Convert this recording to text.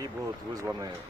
И будут вызваны.